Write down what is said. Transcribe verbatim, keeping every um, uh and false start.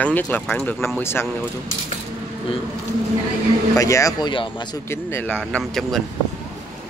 Ngắn nhất là khoảng được năm mươi xăng nha cô chú. Ừ. Và giá của giò mã số chín này là năm trăm nghìn.